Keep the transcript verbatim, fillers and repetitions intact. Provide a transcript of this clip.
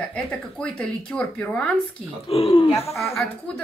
Это какой-то ликер перуанский. Откуда? Я А откуда?